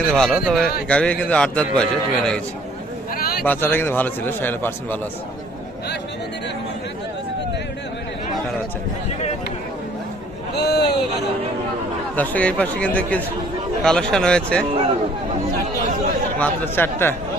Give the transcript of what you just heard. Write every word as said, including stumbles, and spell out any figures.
কিন্তু ভালো, তবে গাভী কিন্তু আট দাঁত বয়সে জুয়ে গেছে। বাচ্চাটা কিন্তু ভালো ছিল, সাড়ে পার্সেন্ট ভালো আছে। ভালো আছে। দর্শক, এই পাশে কিন্তু কিছু কালেকশন হয়েছে, মাত্র চারটা।